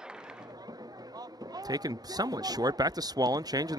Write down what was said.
Taken somewhat short, back to Swallen, changing